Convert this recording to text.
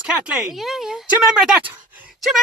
Kathleen? Yeah. Do you remember that? Do you